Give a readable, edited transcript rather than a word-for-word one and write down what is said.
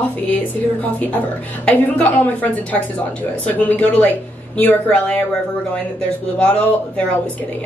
Coffee. It's my favorite coffee ever. I've even gotten all my friends in Texas onto it. So like when we go to like New York or LA or wherever we're going, there's Blue Bottle, they're always getting it.